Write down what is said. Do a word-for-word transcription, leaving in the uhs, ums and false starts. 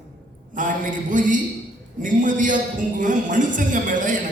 நான் இன்னைக்கு போய் நிம்மதியாக தூங்குவேன். மனுஷங்க மேலே எனக்கு.